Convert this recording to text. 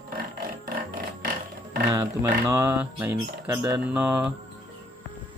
Nah, tuh main 0. Nah, ini kada 0.